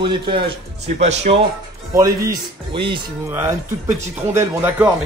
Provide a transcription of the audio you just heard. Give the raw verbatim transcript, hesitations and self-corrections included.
Au nettoyage, c'est pas chiant. Pour les vis, oui, si vous avez une toute petite rondelle, bon d'accord, mais